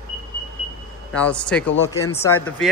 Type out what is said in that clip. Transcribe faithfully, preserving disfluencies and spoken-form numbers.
Now let's take a look inside the vehicle.